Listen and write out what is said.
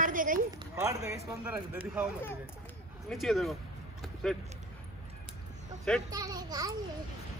मार देगा ये। मार देगा, इसको अंदर रख दे, दिखाओ मत। नीचे देखो। Set set.